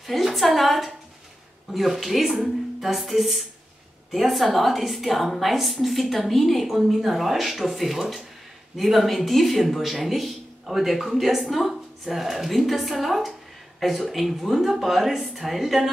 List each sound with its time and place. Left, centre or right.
0.0 s a woman's voice: centre